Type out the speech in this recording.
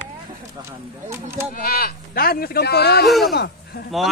Dan geus gempuran ieu mah.